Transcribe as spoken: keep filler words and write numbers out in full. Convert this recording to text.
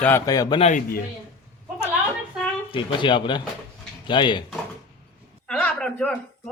ચા કયા બનાવી દઈએ. પપ્પા, લાવો ને સાણું. તે પછી આપણે જઈએ. હાલો, આપણે જો.